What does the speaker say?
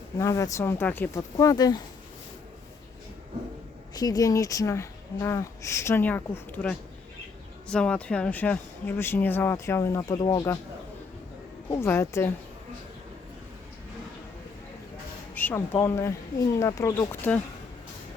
Nawet są takie podkłady higieniczne dla szczeniaków, które załatwiają się, żeby się nie załatwiały na podłogę. Kuwety, szampony, inne produkty.